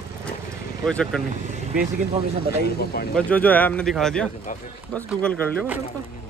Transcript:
कोई चक्कर नहीं। बेसिक इन्फॉर्मेशन बताइए बस, जो जो है हमने दिखा दिया, बस गूगल कर लियो बस।